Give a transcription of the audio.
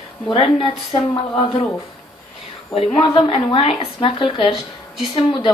مرنة تسمى الغضروف. ولمعظم أنواع أسماك القرش جسم.